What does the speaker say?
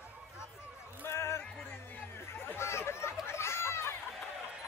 Mercury.